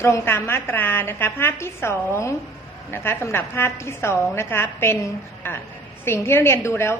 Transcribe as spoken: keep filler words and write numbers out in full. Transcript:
ตรงตามมาตรานะคะ ภาพที่สองนะคะสำหรับภาพที่สองนะคะเป็น สิ่งที่นักเรียนดูแล้ว